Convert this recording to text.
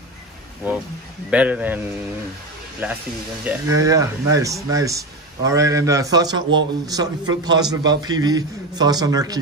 Well, better than last season. Yeah. Yeah. Nice, nice. All right, and thoughts on, well, something positive about PV. Thoughts on their key.